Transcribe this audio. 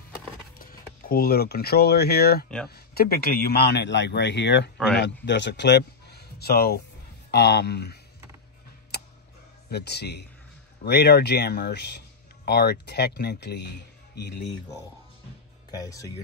Cool little controller here. Yeah. Typically you mount it like right here. Right. You know, there's a clip. So, let's see. Radar jammers are technically illegal. Okay, so you're